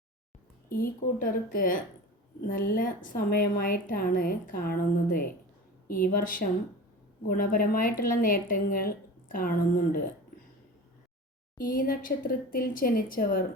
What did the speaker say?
ഈ കൂട്ടർക്ക് നല്ല സമയമായിട്ടാണ് കാണുന്നത്. ഈ വർഷം ഗുണപരമായിട്ടുള്ള നേട്ടങ്ങൾ കാണുന്നുണ്ട്. ഈ നക്ഷത്രത്തിൽ ജനിച്ചവർ.